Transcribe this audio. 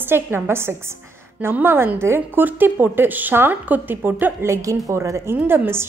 Mistake number 6, நம்ம வந்து குர்த்தி போட்டு ஷார்ட் குர்த்தி போட்டு லெக்கின் போடுறது. இந்த